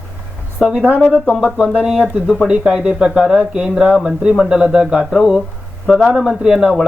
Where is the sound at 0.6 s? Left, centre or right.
Centre.